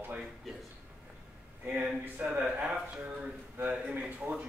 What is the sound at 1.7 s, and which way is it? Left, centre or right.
Speech, right.